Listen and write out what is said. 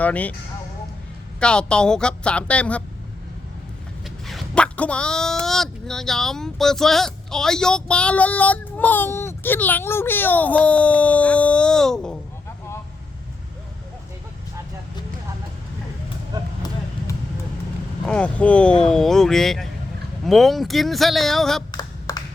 ตอนนี้9-6ครับ3แต้มครับ ปัดเข้ามา ย้ำเปิดสวยฮะอ๋อยยกมาล้นล้นมองกินหลังลูกนี้โอ้โห โอ้โห ลูกนี้มงกินซะแล้วครับ